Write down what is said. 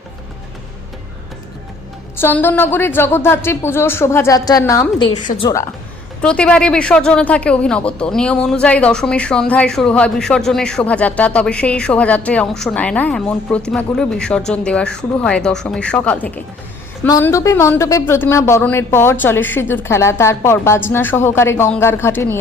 চন্দননগরের জগদ্ধাত্রী পুজোর শোভাযাত্রার নাম দেশ জোড়া। প্রতিবারই বিসর্জনে থাকে অভিনবত্ব। নিয়ম অনুযায়ী দশমীর সন্ধ্যায় শুরু হয় বিসর্জনের শোভাযাত্রা। তবে সেই শোভাযাত্রায় অংশ নেয় না এমন প্রতিমাগুলো বিসর্জন দেওয়া শুরু হয় দশমীর সকাল থেকে। মণ্ডপে মণ্ডপে প্রতিমা বরণের পর চলে সিঁদুর খেলা, তারপর বাজনা সহকারে গঙ্গার ঘাটে নিয়ে।